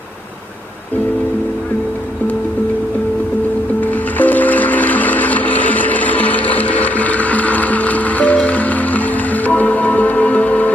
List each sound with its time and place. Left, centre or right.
4.2 s music: left